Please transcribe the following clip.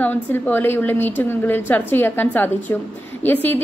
Council പോലെയുള്ള മീറ്റിംഗുകളിൽ ചർച്ചയാക്കാൻ സാധിച്ചു. Yazidi.